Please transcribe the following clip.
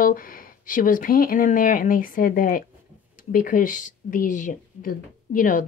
She was painting in there, and they said that because these, the you know,